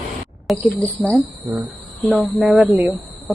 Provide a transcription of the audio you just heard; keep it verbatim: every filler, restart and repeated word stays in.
Like it, this man? No, never leave.